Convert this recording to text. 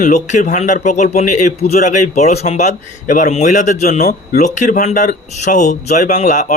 লক্ষ্মীর ভাণ্ডার প্রকল্প নিয়ে এই পুজোর আগেই বড় সংবাদ। এবার মহিলাদের জন্য লক্ষ্মীর ভাণ্ডার সহ জয় বাংলা।